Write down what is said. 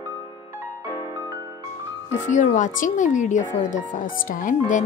If you are watching my video for the first time, then